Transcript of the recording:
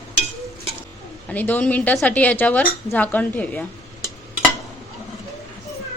आणि 2 मिनिटासाठी याच्यावर झाकण ठेवूया.